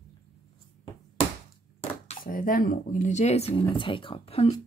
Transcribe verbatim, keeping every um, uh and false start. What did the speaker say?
So then what we're gonna do is we're gonna take our punch.